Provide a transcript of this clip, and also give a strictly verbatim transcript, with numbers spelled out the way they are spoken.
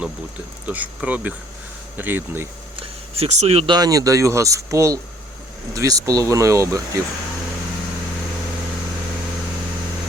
Бути. Тож пробіг рідний. Фіксую дані, даю газ в пол, дві з половиною обертів.